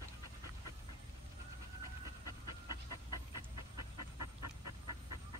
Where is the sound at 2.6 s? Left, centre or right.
Right.